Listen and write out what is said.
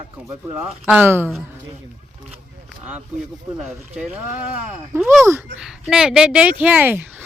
Nè, đây đây thế.